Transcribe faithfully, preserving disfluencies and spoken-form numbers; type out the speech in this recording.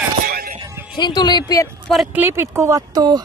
Siinä tuli pien, parit klipit kuvattua.